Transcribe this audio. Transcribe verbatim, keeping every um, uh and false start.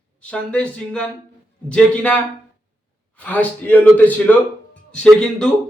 সন্দেশ ঝিঙ্গান যে কিনা ফার্স্ট ইয়েলোতে ছিল, সে কিন্তু।